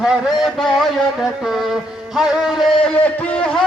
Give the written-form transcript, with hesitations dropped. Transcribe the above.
ঝরে নয়নেতে, হায় রে কি।